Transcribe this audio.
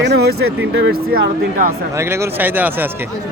এখানে হয়েছে তিনটে বেচছি, আরো তিনটা আছে। এগুলো করে চাহিদা আছে আজকে।